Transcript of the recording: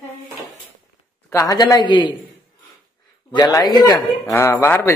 कहाँ जलाएगी? जलाएगी क्या? हाँ, बाहर पे।